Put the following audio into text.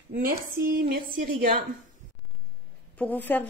Merci, merci Riga. Pour vous faire